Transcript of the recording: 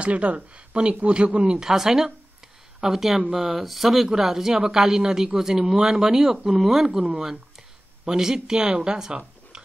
Translator पनि को थियो कुन थाहा छैन। अब त्यहाँ सबै कुराहरू चाहिँ अब काली नदीको चाहिँ मुहान बनियो, कुन मुहान कुन मुहान भनेपछि त्यहाँ एउटा छ।